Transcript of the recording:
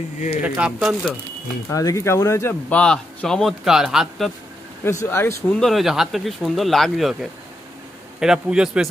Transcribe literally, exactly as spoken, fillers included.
এটা কাপ্তান তো? হ্যাঁ, দেখি কেমন হয়েছে। বাহ চমৎকার, হাতটা বেশ আগে সুন্দর হয়েছে, হাতটা কি সুন্দর লাগছে ওকে। এটা পুজো স্পেশাল।